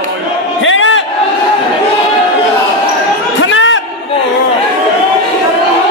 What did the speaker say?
Head up! Come up!